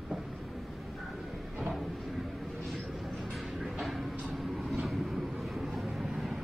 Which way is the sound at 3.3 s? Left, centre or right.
Centre.